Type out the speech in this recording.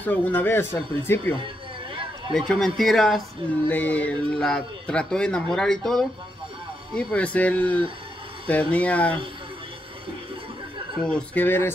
Una vez al principio le echó mentiras, la trató de enamorar y todo, y pues él tenía sus que veres.